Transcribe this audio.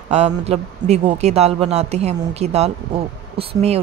मतलब भिगो के दाल बनाते हैं, मूंग की दाल, वो उसमें।